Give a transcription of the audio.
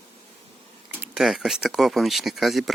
Так, ось такого помічника зібрав.